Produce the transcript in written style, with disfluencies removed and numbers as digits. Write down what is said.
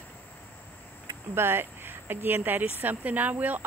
But again, that is something I will